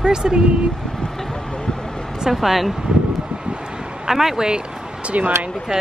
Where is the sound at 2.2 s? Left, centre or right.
Centre.